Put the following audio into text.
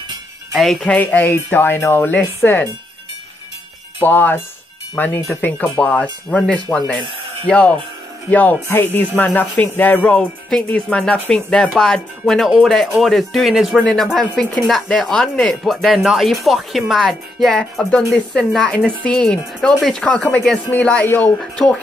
AKA Dino. Listen. Bars. Man need to think of bars. Run this one then. Yo. Yo, hate these man that think they're road. Think these man that think they're bad. When all their orders doing is running them and thinking that they're on it, but they're not. Are you fucking mad? Yeah, I've done this and that in the scene. No bitch can't come against me like yo, talking.